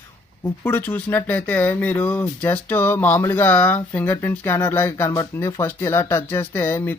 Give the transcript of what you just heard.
ఇప్పుడు చూసినట్లయితే మీరు జస్ట్ మామూలుగా finger print scanner లాగా కనబడుతుంది. ఫస్ట్ ఇలా టచ్ చేస్తే మీకు.